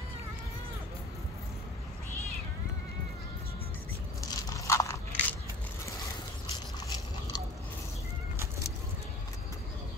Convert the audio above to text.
(no speech)